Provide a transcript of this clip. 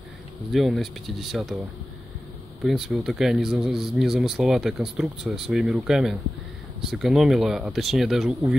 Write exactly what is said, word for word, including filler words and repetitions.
Сделано из пятидесятого. В принципе, вот такая незамысловатая конструкция своими руками сэкономила, а точнее даже увеличила.